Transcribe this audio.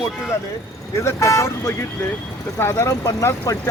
मोठे झाले. हे जर कटआउट बघितले तर साधारण 50-75.